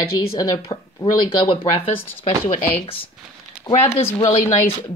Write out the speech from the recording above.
Veggies, and they're really good with breakfast, especially with eggs. Grab this really nice